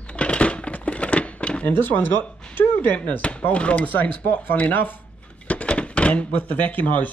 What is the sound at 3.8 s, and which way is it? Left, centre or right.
Speech, left.